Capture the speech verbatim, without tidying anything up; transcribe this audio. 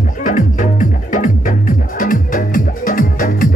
(no speech)